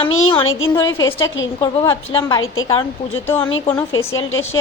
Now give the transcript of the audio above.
আমি অনেকদিন ধরে ফেসটা ক্লিন করবো ভাবছিলাম বাড়িতে, কারণ পুজোতেও আমি কোনো ফেসিয়াল টেসিয়াল।